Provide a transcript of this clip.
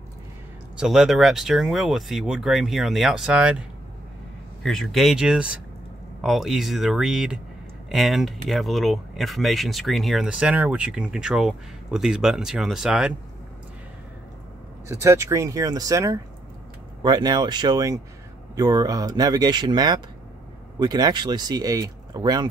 It's a leather wrapped steering wheel with the wood grain here on the outside. Here's your gauges, all easy to read. And you have a little information screen here in the center, which you can control with these buttons here on the side. It's a touchscreen here in the center. Right now it's showing your navigation map. We can actually see a round